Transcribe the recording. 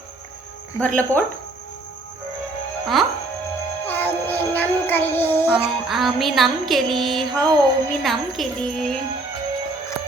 भरलं पोट? हां, मी नाम केली. हो, मी नाम केली.